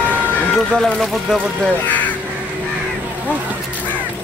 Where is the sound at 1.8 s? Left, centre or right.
Left.